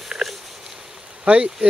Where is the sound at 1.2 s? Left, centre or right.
Right.